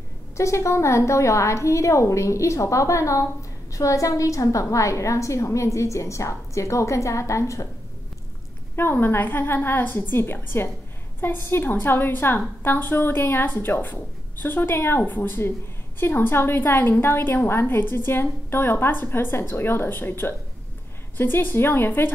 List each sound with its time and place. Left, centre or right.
0.4 s a woman's voice: left
8.7 s a woman's voice: left